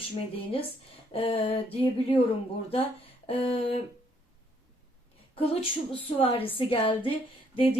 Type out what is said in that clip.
Görüşmediğiniz diyebiliyorum burada. Kılıç süvarisi geldi. Dedi.